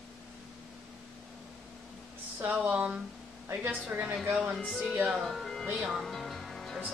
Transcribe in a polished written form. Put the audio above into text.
So, I guess we're gonna go and see, Leon or